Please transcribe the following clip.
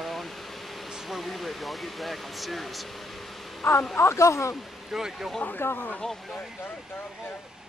This is where we live. Y'all get back. I'm serious. I'll go home. Good. Go home. I'll go home. Go home. We don't need you. Go home.